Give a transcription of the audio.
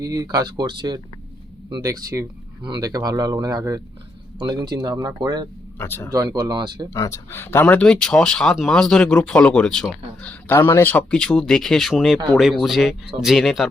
কাজ করছে দেখছি, দেখে ভালো লাগলো। অনেক আগে অনেকদিন চিন্তা ভাবনা করে জয়েন করলাম আজকে। আচ্ছা, তার মানে তুমি 6-7 মাস ধরে গ্রুপ ফলো করেছো। হ্যাঁ। তার মানে সবকিছু দেখে শুনে পড়ে বুঝে দেখে শুনে সব। জেনে।